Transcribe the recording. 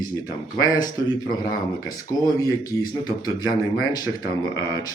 Різні там квестові програми, казкові якісь, ну, тобто для найменших там.